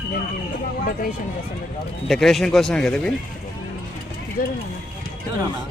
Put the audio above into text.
Decoration కోసం. Decoration కోసమే కదా ఇవి? జరుగు.